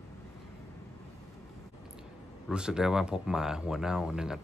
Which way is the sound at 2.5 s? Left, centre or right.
Centre.